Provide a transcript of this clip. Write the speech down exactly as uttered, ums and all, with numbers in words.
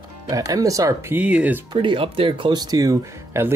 Uh, M S R P is pretty up there, close to at least.